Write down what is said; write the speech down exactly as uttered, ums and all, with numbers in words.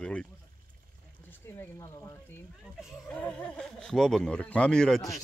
Hoćeš ti Megi malo tim? Slobodno, reklamirajte što.